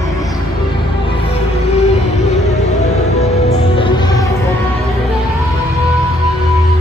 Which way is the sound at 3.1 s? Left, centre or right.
Left.